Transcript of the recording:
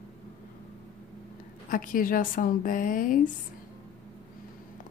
Aqui já são 10.